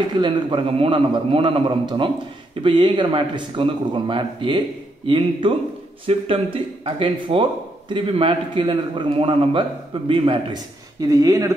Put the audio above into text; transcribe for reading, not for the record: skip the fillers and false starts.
கீழே என்ன இருக்கு பாருங்க, மூணாம் நம்பர் அமுத்தணும். இப்போ ஏங்கிற மேட்ரிக்ஸுக்கு வந்து கொடுக்கணும். Mat A into shift அமுத்தி அகைன் 4, திருப்பி மேட் கீழே என்ன இருக்கு பாருங்க, மூணாம் நம்பர். இப்போ பி மேட்ரிக்ஸ். இது ஏன்னு.